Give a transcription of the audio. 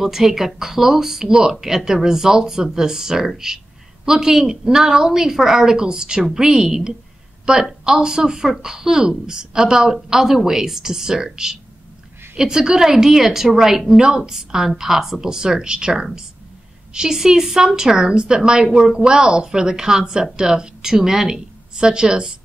Will take a close look at the results of this search, looking not only for articles to read, but also for clues about other ways to search. It's a good idea to write notes on possible search terms. She sees some terms that might work well for the concept of too many, such as